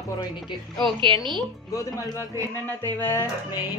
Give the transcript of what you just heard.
போறோம் இன்னைக்கு. ஓகே அண்ணி. கோதுமை அல்வாக்கு என்னென்ன தேவை? நெய்.